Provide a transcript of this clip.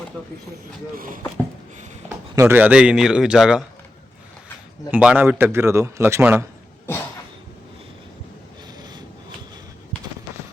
ನೋಡ್ರಿ, ಅದೇ ಈ ನೀರು, ಈ ಜಾಗ ಬಾಣ ಬಿಟ್ಟು ತೆಗ್ದಿರೋದು ಲಕ್ಷ್ಮಣ.